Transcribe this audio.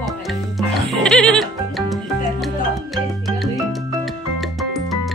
(no speech)